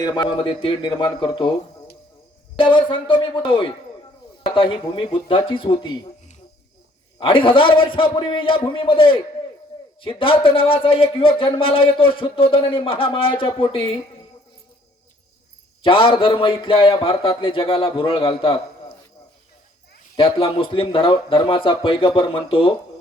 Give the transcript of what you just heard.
निर्माणामध्ये तेढ निर्माण करतो. त्यावर सांगतो मी बुद्ध होय. आता ही भूमी बुद्धाचीच होती. 2500 वर्षापूर्वी या भूमीमध्ये सिद्धार्थ नावाचा एक युवक जन्माला येतो शुद्धोधन आणि महामायाच्या पोटी. चार धर्म इथल्या या भारतातले जगाला भुरळ घालतात. त्यातला मुस्लिम धर्माचा पैगंबर म्हणतो.